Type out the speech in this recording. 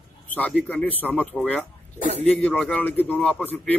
शादी करने सहमत हो गया। इसलिए कि जब लड़का लड़की दोनों आपस में प्रेम।